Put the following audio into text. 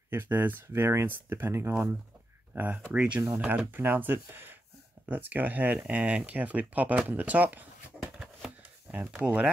If there's variants depending on region on how to pronounce it. Let's go ahead and carefully pop open the top and pull it out.